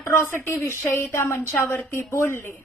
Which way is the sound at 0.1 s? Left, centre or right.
Left.